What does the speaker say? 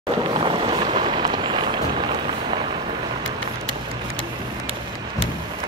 (no speech)